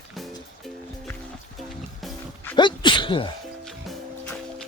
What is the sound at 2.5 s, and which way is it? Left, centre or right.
Sneeze, centre.